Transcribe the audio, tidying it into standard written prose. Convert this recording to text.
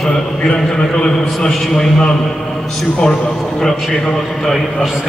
Że odbieram tę nagrodę w obecności mojej mamy, Sue Horvath, która przyjechała tutaj aż z